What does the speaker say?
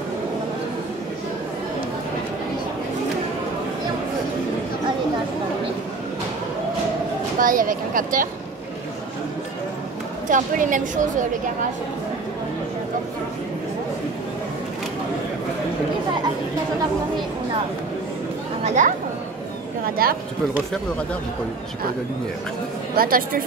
Et on peut aller dans la gendarmerie. Pareil avec un capteur. C'est un peu les mêmes choses, le garage et la porte. Et bah, avec la gendarmerie, on a un radar. Le radar. Tu peux le refaire le radar? J'ai pas eu la lumière. Bah, attends, je te le